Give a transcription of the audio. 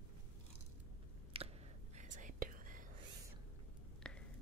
As I do this.